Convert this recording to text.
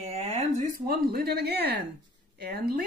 And this one, Linden again. And